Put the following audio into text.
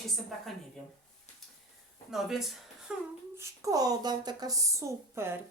Jestem taka, nie wiem. No więc szkoda, taka super.